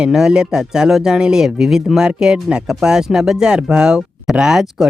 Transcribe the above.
ન લેતા ચાલો જાણી લઈએ વિવિધ માર્કેટના કપાસના બજાર ભાવ. રાજકોટ.